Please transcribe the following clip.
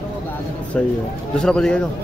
सही है। दूसरा पर दिखाएगा।